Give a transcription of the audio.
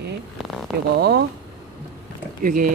요거 여기.